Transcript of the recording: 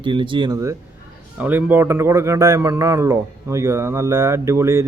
ചെയ്യണത്. നമ്മൾ ഇമ്പോർട്ടന്റ് കൊടുക്കുന്ന ഡയമണ്ടാണല്ലോ. നോക്കിയോ, നല്ല അടിപൊളി.